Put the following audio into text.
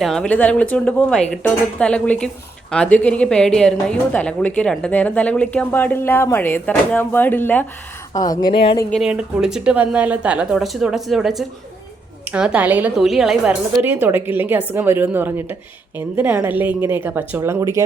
രാവിലെ തല കുളിച്ചുകൊണ്ട് പോകും, വൈകിട്ട് വന്നിട്ട് തല കുളിക്കും. ആദ്യമൊക്കെ എനിക്ക് പേടിയായിരുന്നു, അയ്യോ തല കുളിക്കുക, 2 നേരം തല കുളിക്കാൻ പാടില്ല, മഴയത്തിറങ്ങാൻ പാടില്ല, അങ്ങനെയാണ് ഇങ്ങനെയാണ്. കുളിച്ചിട്ട് വന്നാൽ തല തുടച്ച് തുടച്ച് തുടച്ച് ആ തലയിലെ തൊലി ഇളകി വരണതുവരെയും തുടക്കില്ലെങ്കിൽ അസുഖം വരുമെന്ന് പറഞ്ഞിട്ട്. എന്തിനാണല്ലേ ഇങ്ങനെയൊക്കെ പച്ചവെള്ളം കുടിക്കാൻ.